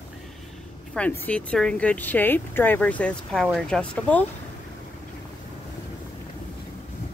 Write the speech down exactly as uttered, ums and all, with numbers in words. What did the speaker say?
Front seats are in good shape. Driver's is power adjustable.